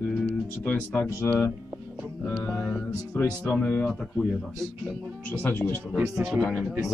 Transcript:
Czy to jest tak, że z której strony atakuje was? Przesadziłeś to pytaniem.